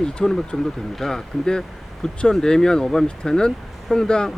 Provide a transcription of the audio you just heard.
2,500 정도 됩니다. 근데 부천 래미안 어반비스타는 평당